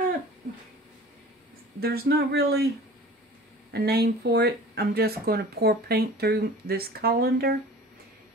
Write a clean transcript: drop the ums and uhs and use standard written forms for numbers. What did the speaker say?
There's not really a name for it. I'm just going to pour paint through this colander.